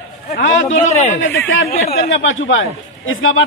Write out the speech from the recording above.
हाँ, दोनों को लेने दे, चैंपियन चल जा पाछू भाई। इसका बाद।